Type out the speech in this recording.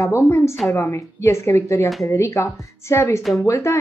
Bomba en Sálvame, y es que Victoria Federica se ha visto envuelta.